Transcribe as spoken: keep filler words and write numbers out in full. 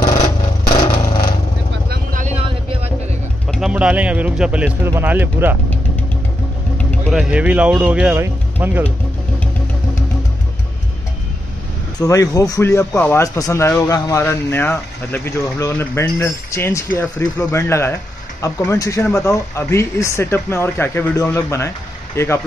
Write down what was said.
पतला मुंह डाली ना और हैप्पी आवाज करेगा। पतला मुंह डालेंगे अभी, रुक जा पहले इस पे तो बना ले पूरा। पूरा हेवी लाउड हो गया भाई, बंद कर दो। तो भाई होपफुली आपको आवाज़ पसंद आया होगा हमारा नया, मतलब कि जो हम लोगों ने बैंड चेंज किया है, free flow band लगाया। आप कमेंट सेक्शन में बताओ अभी इस सेटअप में और क्या क्या वीडियो हम लोग बनाएं। एक आप।